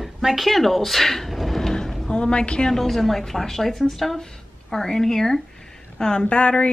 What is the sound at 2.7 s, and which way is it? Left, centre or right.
A woman's voice, centre.